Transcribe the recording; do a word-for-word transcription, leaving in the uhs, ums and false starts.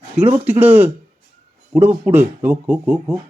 तिकडं बघ, तिकडं पुढं बघ, पुढं बघ. हो हो हो.